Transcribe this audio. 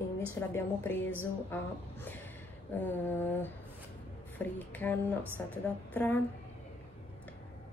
Invece l'abbiamo preso a Fricken 7 da 3.